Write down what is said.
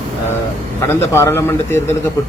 கடந்த பாராளுமன்ற தேர்தலுக்கு.